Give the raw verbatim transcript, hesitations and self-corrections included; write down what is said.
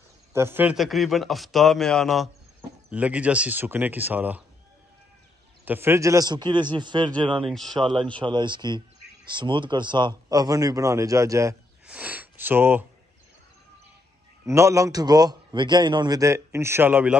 ते फिर तकरीबन हफ्ता में आना लगी जासी सुकने की सारा। ते फिर जिल्लै सुक्की रेसी फिर जेह्ड़ा इंशाअल्लाह इंशाअल्लाह इसकी स्मूथ करसा, ओवन भी बनाने जा जाए। So not long to go, we're getting on with it, inshallah. We'll.